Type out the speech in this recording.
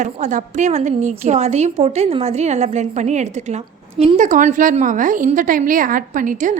இருக்கும், அது அப்படியே வந்து நீக்கி அதையும் போட்டு இந்த மாதிரி நல்லா பிளெண்ட் பண்ணி எடுத்துக்கலாம். இந்த கார்ன்ஃப்ளவர் மாவை இந்த டைம்லேயே ஆட் பண்ணிவிட்டு.